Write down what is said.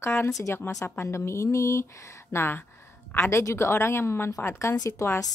sejak masa pandemi ini. Nah, ada juga orang yang memanfaatkan situasi.